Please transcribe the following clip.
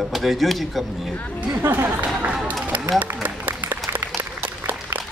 Подойдете ко мне. Понятно?